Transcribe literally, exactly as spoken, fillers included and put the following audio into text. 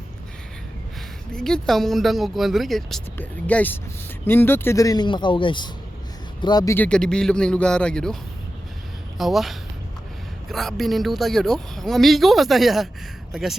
Di gyud ta mo undang og kuan diri kay guys, nindot kay diri ning Macau, guys. Grabe gyud ka develop ning lugar gyud oh. Awa. Grabe ninduta gyud oh. Akong amigo basta ya. Taga.